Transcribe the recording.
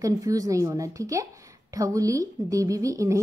Confuse नहीं होना, ठीक है। ठवुली देवी भी इन्हें।